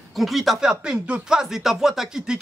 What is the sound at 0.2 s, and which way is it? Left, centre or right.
Speech, centre.